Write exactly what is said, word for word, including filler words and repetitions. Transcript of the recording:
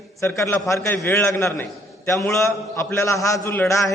सरकारला फार काही वेळ लागणार नाही. त्यामुळं आपल्याला हा जो लढा आहे.